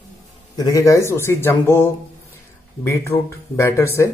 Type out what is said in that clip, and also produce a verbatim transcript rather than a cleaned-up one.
ये देखिए गाइस, उसी jumbo beet root batter से।